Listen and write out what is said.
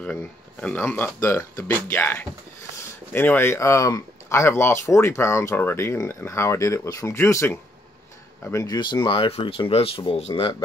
And I'm not the big guy. Anyway, I have lost 40 pounds already, and how I did it was from juicing. I've been juicing my fruits and vegetables, and that